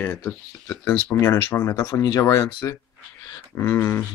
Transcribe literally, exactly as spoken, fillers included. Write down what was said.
To, to, ten wspomniany już magnetofon niedziałający. Mm.